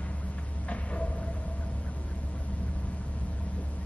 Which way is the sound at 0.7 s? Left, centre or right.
Left.